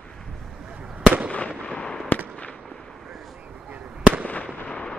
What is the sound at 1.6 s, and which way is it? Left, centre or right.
Fireworks, left.